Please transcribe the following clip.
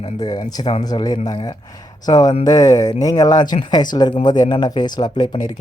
வந்து அன்சிதா வந்து சொல்லியிருந்தாங்க. ஸோ வந்து நீங்கள்லாம் சின்ன வயசில் இருக்கும்போது என்னென்ன ஃபேஸில் அப்ளை பண்ணியிருக்கீங்க?